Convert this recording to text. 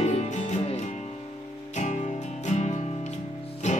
Everything.